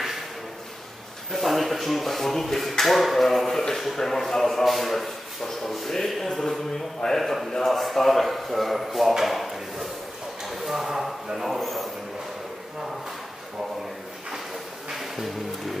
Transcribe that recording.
Это они почему-то кладут до сих пор. Вот этой штукой можно разравнивать то, что вы клеите. Зрозуміло. А это для старых клапанов реверсов подходит. Для новых сейчас уже не подходит. Клапанные ключи.